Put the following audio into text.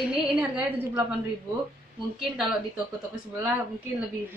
Ini harganya 78.000. Mungkin kalau di toko-toko sebelah mungkin lebih